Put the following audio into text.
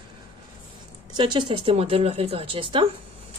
Deci acesta este modelul, la fel ca acesta.